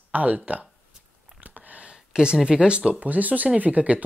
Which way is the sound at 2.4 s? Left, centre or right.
Right.